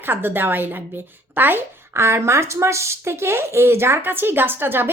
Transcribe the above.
খাদ্য দেওয়াই লাগবে। তাই আর মার্চ মাস থেকে যার কাছেই গাছটা যাবে।